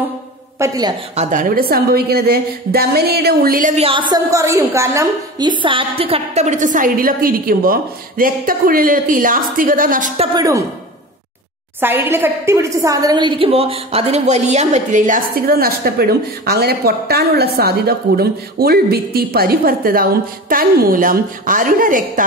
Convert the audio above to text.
പറ്റില്ല. അതാണ് ഇവിടെ സംഭവിക്കുന്നത്. ധമനിയുടെ ഉള്ളിലെ വ്യാസം കുറയും. കാരണം ഈ ഫാറ്റ് കട്ട പിടിച്ച് സൈഡിലൊക്കെ ഇരിക്കുമ്പോൾ രക്തക്കുഴലുകൾക്ക് ഇലാസ്തികത നഷ്ടപ്പെടും. സൈഡിൽ കട്ടിപിടിച്ച സാധനങ്ങൾ ഇരിക്കുമ്പോൾ അതിന് വലിയാൻ പറ്റില്ല, ഇലാസ്തികത നഷ്ടപ്പെടും. അങ്ങനെ പൊട്ടാനുള്ള സാധ്യത കൂടും. ഉൾഭിത്തി പരിവർത്തിതാവും. തന്മൂലം അരുണ രക്ത